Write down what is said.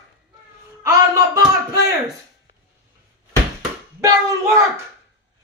All my ball players. Barrel work.